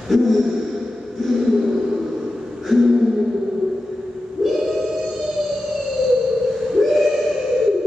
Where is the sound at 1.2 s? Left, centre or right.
Centre.